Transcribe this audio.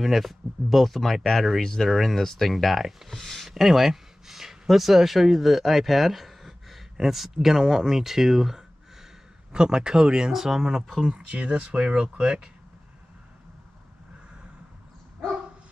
Even if both of my batteries that are in this thing die. Anyway, let's show you the iPad. And it's gonna want me to put my code in, so I'm gonna point you this way real quick.